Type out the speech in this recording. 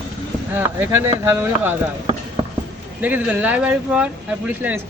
হ্যাঁ, এখানে ঝালমুড়ি পাওয়া যায়। দেখে দেবেন লাইব্রেরি পর আর পুলিশ লাইন।